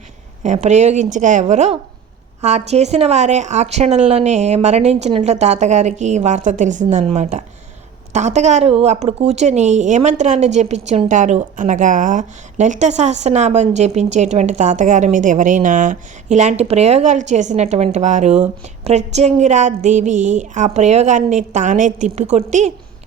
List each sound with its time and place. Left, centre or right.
0.4 s a woman's voice: right